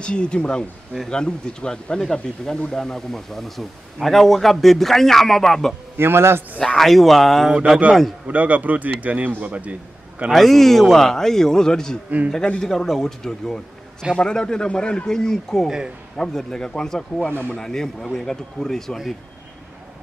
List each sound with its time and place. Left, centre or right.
0.0 s speech: centre
5.9 s a man's voice: right
6.8 s speech: centre
8.3 s a man's voice: right
10.3 s a man's voice: centre